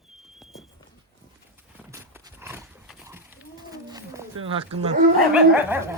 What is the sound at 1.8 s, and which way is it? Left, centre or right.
Horse, centre.